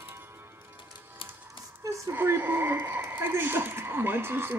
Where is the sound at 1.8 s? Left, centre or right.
Right.